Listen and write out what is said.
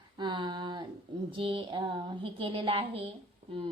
जे हे केलेलं आहे.